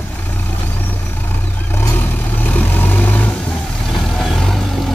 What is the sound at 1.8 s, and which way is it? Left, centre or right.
Vehicle, left.